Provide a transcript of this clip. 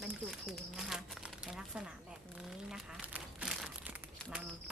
รรจุถุงนะคะ ในลักษณะแบบนี้นะคะนี่ค่ะ นำ